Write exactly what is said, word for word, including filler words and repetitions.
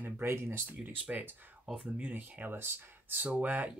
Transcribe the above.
Breadiness that you'd expect of the Munich Helles. So uh,